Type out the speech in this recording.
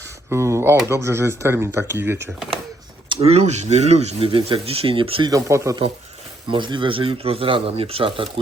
O, dobrze, że jest termin taki, wiecie. Luźny, luźny, więc jak dzisiaj nie przyjdą po to, to możliwe, że jutro z rana mnie przeatakują.